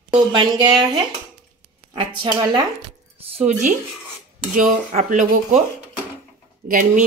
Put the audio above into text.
तो बन गया है अच्छा वाला सूजी, जो आप लोगों को गर्मी।